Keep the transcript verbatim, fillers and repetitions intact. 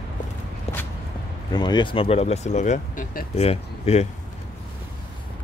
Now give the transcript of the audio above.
Yeah, man. Yes, my brother, bless the love, yeah? Yeah, yeah.